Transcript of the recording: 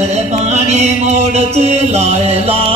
पाणी मोडच लायला।